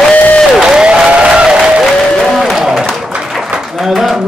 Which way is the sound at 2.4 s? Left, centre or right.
Centre.